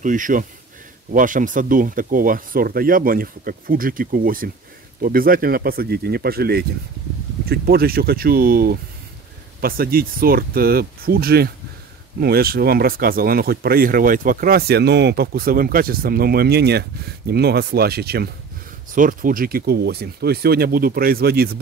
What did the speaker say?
Еще в вашем саду такого сорта яблони, как Fuji Kiku 8, то обязательно посадите, не пожалеете. Чуть позже еще хочу посадить сорт Fuji. Ну, я же вам рассказывал, оно хоть проигрывает в окрасе, но по вкусовым качествам, на мое мнение, немного слаще, чем сорт Fuji Kiku 8. То есть сегодня буду производить сбор.